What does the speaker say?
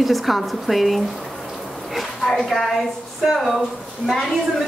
Just contemplating. All right guys, so Manny's in the